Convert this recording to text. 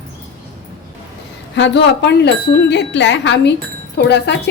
हा जो आपण लसूण घेतलाय हा मी थोडासा.